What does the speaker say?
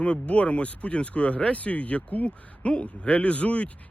Ми боремось з путінською агресією, яку, ну, реалізують.